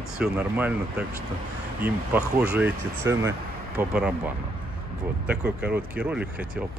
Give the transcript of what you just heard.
Все нормально, так что им, похоже, эти цены по барабану. Вот такой короткий ролик хотел.